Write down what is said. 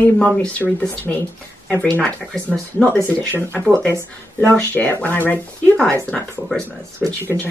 My mum used to read this to me every night at Christmas. Not this edition. I bought this last year when I read you guys The Night Before Christmas, which you can check